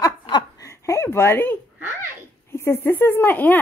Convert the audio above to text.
Hey, buddy. Hi. He says, this is my aunt.